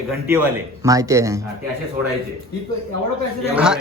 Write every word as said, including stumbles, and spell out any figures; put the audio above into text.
घंटीवाले. माहिती आहे. हा, ते असे सोडायचे. एवढं पैसे. हा.